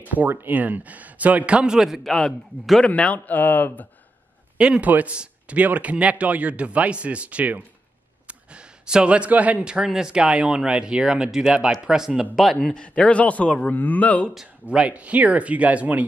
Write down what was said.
port in. So it comes with a good amount of inputs to be able to connect all your devices to. So let's go ahead and turn this guy on right here. I'm gonna do that by pressing the button. There is also a remote right here if you guys wanna